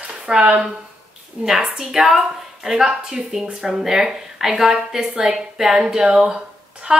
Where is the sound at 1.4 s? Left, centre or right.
Centre.